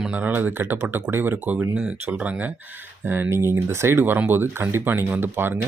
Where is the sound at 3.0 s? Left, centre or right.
Right.